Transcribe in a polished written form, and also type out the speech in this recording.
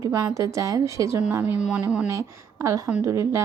বানাতে যায়, সেজন্য আমি মনে মনে আলহামদুলিল্লাহ।